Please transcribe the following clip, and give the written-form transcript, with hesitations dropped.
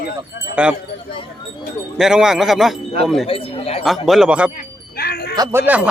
ครับ แม่ท้องว่างเนาะครับเนาะผมนี่อ่ะเบิร์ดแล้วบ่ครับ ครับเบิดแล้ว